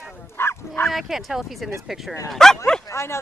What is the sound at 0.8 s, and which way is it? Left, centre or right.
Speech, centre.